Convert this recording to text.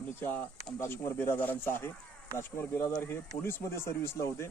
राजकुमार बिरादारांचा आहे. राजकुमार बिरादार हे पोलीसमध्ये सर्व्हिसला होते.